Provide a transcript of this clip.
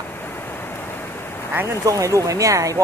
หาเงินส่งให้ลูกให้เมียให้พ่อ